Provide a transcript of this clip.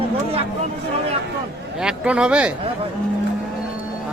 1 ton হবে?